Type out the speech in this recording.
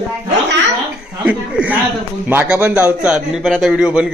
माका पण जाऊचा, मी पण आता व्हिडिओ बंद.